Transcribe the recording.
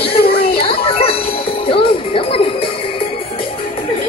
タワーへようこそ。今日はどこで？